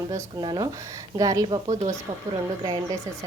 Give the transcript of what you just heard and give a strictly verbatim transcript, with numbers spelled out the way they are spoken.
పోసుకున్నాను. గారెల పప్పు, దోసపప్పు రెండు గ్రైండ్ చేసేసాను.